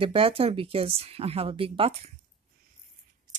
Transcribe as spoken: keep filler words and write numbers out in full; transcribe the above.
The better, because I have a big butt.